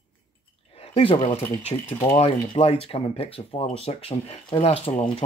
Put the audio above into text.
These are relatively cheap to buy, and the blades come in packs of 5 or 6, and they last a long time.